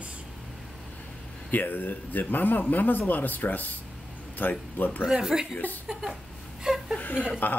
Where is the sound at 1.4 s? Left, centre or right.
Left.